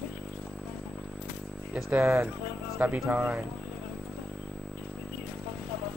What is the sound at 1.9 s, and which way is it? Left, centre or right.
Speech, right.